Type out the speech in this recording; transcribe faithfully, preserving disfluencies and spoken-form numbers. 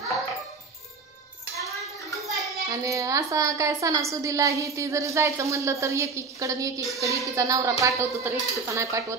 आणि असा काय सणासुदीला ही ती जरी जायचं म्हणलं तर एकीकडं एकीकडे, एकीचा नवरा पाठवतो तर एकीचा नाही पाठवत.